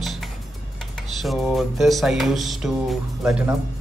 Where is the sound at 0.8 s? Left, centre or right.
Centre.